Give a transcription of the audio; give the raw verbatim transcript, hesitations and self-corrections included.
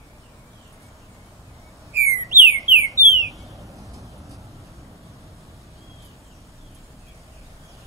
(no speech)